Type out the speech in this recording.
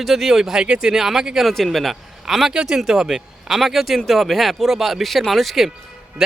যদি ওই ভাইকে চেনে, আমাকে কেন চিনবে না? আমাকেও চিনতে হবে, আমাকেও চিনতে হবে। হ্যাঁ, পুরো বিশ্বের মানুষকে।